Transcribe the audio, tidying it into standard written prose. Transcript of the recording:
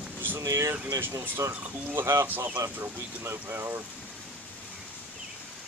Just when the air conditioner will start to cool the house off after a week of no power.